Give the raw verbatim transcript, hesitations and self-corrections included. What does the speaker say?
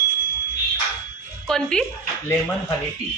कोणती? Lemon honey tea.